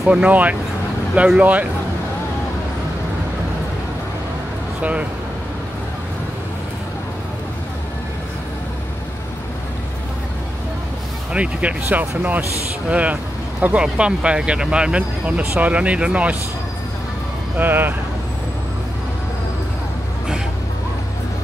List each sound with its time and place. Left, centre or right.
0.0 s speech: centre
11.3 s speech: centre
17.6 s speech: right